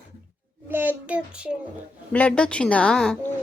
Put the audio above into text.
Blood వచ్చింది. Blood వచ్చిందా?